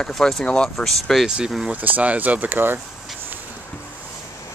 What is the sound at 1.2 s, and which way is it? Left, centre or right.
Speech, centre.